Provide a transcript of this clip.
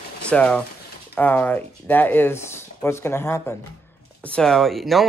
So, that is what's going to happen. So, no